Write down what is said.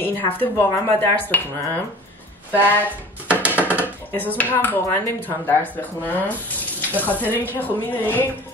این هفته واقعا باید درس بخونم. بعد احساس می‌کنم واقعا نمی‌تونم درس بخونم، به خاطر اینکه خب می‌دونی.